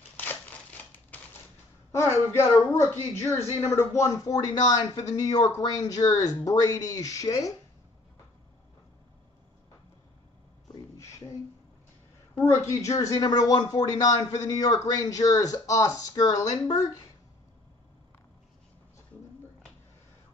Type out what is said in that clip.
All right, we've got a rookie jersey number to 149 for the New York Rangers, Brady Skjei. Brady Skjei. Rookie jersey number to 149 for the New York Rangers, Oscar Lindberg.